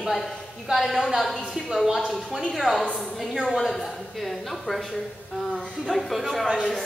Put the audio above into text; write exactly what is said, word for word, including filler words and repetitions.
But you gotta know now these people are watching twenty girls, and you're one of them. Yeah, no pressure. Um, like Coach No, no always pressure.